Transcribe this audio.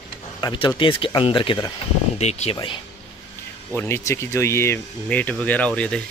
अभी चलते हैं इसके अंदर की तरफ। देखिए भाई, और नीचे की जो ये मेट वगैरह और ये देखिए।